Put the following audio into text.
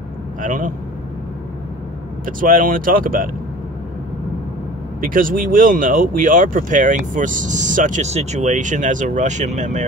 I don't know. That's why I don't want to talk about it. Because we will know, we are preparing for such a situation as a Russian.